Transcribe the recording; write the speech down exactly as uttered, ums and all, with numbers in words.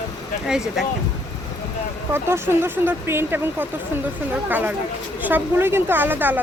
এই যে দেখেন, কত সুন্দর সুন্দর প্রিন্ট এবং কত সুন্দর সুন্দর কালার, সবগুলোই কিন্তু আলাদা আলাদা।